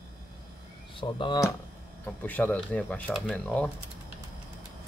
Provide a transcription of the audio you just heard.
Só dá uma puxadazinha com a chave menor.